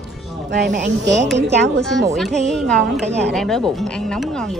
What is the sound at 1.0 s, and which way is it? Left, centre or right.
Speech, centre.